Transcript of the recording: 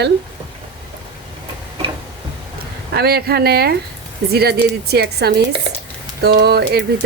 আমি এখানে জিরা দিয়ে দিচ্ছি 1 চামচ। তো এর ভিতরে।